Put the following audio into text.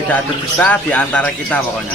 Tidak ada dusta di antara kita pokoknya.